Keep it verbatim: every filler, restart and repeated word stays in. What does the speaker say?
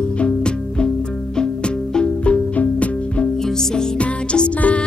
You say now just smile.